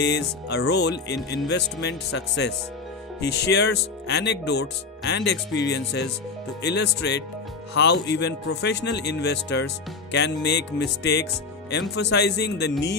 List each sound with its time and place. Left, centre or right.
0.0 s speech: left